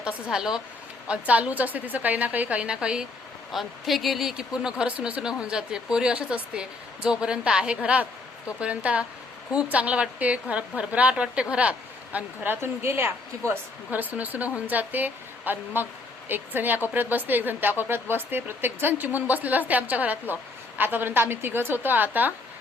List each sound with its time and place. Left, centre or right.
0.0 s a woman's voice: centre